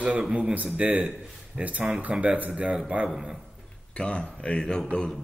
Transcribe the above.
Other movements are dead. It's time to come back to the God of the Bible, man. Con, hey, that was.